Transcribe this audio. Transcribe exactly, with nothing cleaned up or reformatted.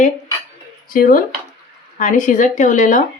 चिरून आणि शिजत ठेवलेलं.